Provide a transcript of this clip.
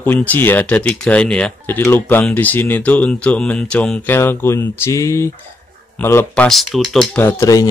Kunci ya, ada tiga ini ya. Jadi lubang di sini tuh untuk mencongkel kunci melepas tutup baterainya.